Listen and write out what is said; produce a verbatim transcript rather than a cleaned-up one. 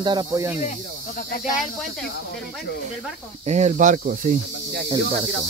Andar apoyando. Del puente, del puente, del barco. Es el barco, sí. El barco.